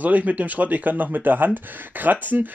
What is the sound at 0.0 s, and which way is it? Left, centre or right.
Speech, right.